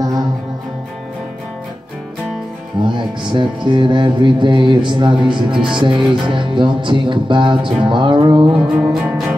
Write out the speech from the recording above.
Now. I accept it every day, it's not easy to say. Don't think about tomorrow.